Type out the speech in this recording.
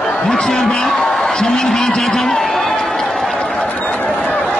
100 رپيا شمن خان چاچڙ.